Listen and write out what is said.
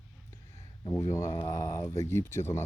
Mówią, a w Egipcie to na